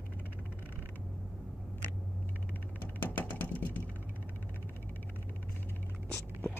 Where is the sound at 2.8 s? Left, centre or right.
Left.